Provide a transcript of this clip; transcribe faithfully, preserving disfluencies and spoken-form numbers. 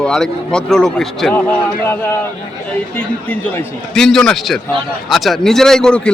আরেক ভদ্রলোক এসছেন। আমরা তিনজন আইছি। তিনজন আসছেন। আচ্ছা, নিজেরাই গরু কিনলেন?